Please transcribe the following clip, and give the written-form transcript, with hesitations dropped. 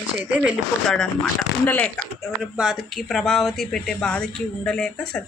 అయితే వెళ్ళిపోతాడనమాట. ఉండలేక, ఎవరి బాధకి, ప్రభావతి పెట్టే బాధకి ఉండలేక.